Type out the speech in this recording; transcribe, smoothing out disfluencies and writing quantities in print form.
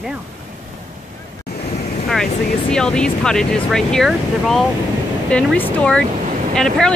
Now. All right, so you see all these cottages right here. They've all been restored, and apparently